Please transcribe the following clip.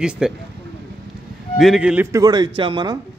ఇస్తే దీనికి లిఫ్ట్ కూడా ఇచ్చాం మనం.